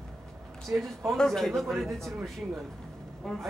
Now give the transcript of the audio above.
See, I just pwned this guy. Look what I did to the machine gun.